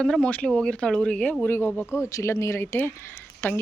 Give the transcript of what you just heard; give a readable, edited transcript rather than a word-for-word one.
ಅಂದ್ರೆ ಮೋಸ್ಟ್ಲಿ ಹೋಗಿರ್ತಾಳೆ ಊರಿಗೆ. ಊರಿಗೆ ಹೋಗ್ಬೇಕು. ಚೀಲದ ನೀರೈತೆ ತಂಗಿ.